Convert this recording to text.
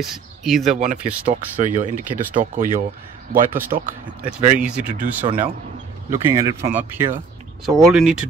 Either one of your stalks, so your indicator stalk or your wiper stalk. It's very easy to do so now, looking at it from up here. So all you need to